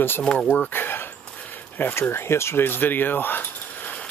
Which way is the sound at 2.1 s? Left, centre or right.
Left.